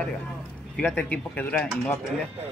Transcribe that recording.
Fíjate el tiempo que dura y no va a prender.